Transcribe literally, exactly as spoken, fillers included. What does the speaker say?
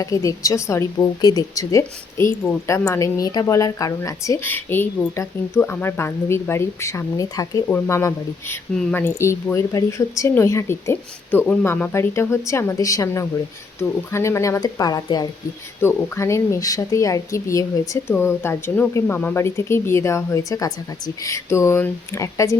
কে দেখছো, সরি বউকে দেখছো যে, এই বউটা মানে মেয়েটা বলার কারণ আছে, এই বউটা কিন্তু আমার বান্ধবীর বাড়ির সামনে থাকে, ওর মামা বাড়ি। মানে এই বউয়ের বাড়ি হচ্ছে নৈহাটিতে, তো ওর মামা বাড়িটা হচ্ছে আমাদের শ্যামনগরে, তো ওখানে মানে আমাদের পাড়াতে আর কি। তো ওখানের মেয়ের সাথেই আর কি বিয়ে হয়েছে, তো তার জন্য ওকে মামা বাড়ি থেকেই বিয়ে দেওয়া হয়েছে কাছাকাছি। তো একটা জিনিস।